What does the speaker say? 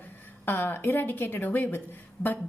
eradicated away with. But